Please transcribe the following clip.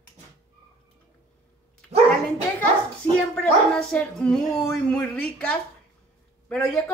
Las lentejas siempre van a ser muy, muy ricas, pero ya